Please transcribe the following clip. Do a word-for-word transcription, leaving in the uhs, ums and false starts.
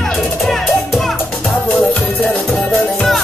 I pull up straight to the club and they.